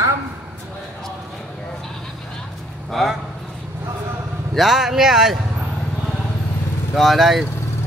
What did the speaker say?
Đó. Dạ em nghe rồi. Rồi đây.